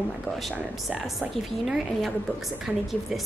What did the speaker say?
Oh my gosh, I'm obsessed. Like, if you know any other books that kind of give this